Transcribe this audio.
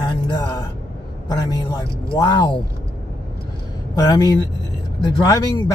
And, but I mean, like, wow. But I mean, the driving